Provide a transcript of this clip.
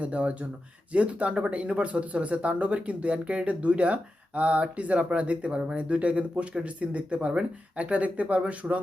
দেওয়ার জন্য। যেহেতু তাণ্ডব একটা ইউনিভার্স হতে চলেছে, তাণ্ডবের কিন্তু এন্ড ক্রেডিটের দুইটা টিজার আপনারা দেখতে পারবেন, মানে দুইটা কিন্তু post credit scene দেখতে পারবেন। একটা দেখতে পারবেন সুড়ঙ্গ।